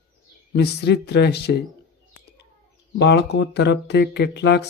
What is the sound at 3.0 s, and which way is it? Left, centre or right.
Speech, left.